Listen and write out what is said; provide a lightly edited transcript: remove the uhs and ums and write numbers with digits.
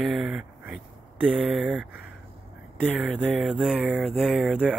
Right there, there, there, there, there, there.